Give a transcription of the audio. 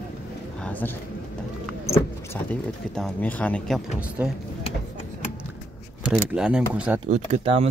Hozir ko'rsatib o'tib ketamiz. Mexanika просто. Пробег larni ham ko'rsatib o'tib ketamiz.